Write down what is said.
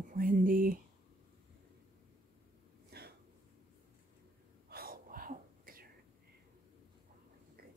Wendy. Oh, wow. Look at her. Oh my goodness.